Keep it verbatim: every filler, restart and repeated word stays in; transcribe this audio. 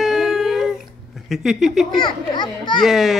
Yay!